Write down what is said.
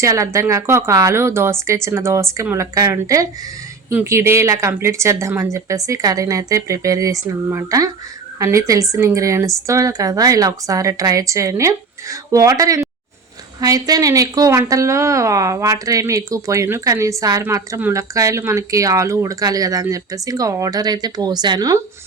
చేయాలో అర్థం కాక ఒక ఆలు, దోసకాయ, చిన్న దోసకాయ, ములక్కాయ ఉంటే ఇంక ఇదే ఇలా కంప్లీట్ చేద్దామని చెప్పేసి కర్రీని అయితే ప్రిపేర్ చేసిన అనమాట. అన్నీ తెలిసిన ఇంగ్రీడియంట్స్తో కదా, ఇలా ఒకసారి ట్రై చేయండి. వాటర్ అయితే నేను ఎక్కువ వంటల్లో వాటర్ ఏమి ఎక్కువ పోయాను, కానీ ఈసారి మాత్రం ములక్కాయలు మనకి ఆలు ఉడకాలి కదా అని చెప్పేసి ఇంకా వాటర్ అయితే పోసాను.